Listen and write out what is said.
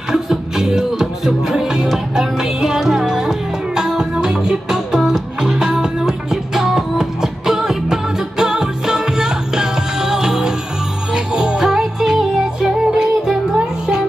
Look so cute, look so pretty like Ariana. I wanna with you, 뽀뽀. I wanna with you, 뽀. 자꾸 이뻐져 거울 속 너. 이 파티에 준비된.